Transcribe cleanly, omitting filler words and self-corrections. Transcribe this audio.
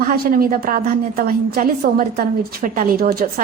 సంభాషణ మీద ప్రాధాన్యత వహించాలి. సోమరితనం విడిచిపెట్టాలి. ఈ రోజు.